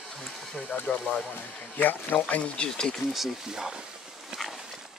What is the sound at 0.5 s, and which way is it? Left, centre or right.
Speech, left.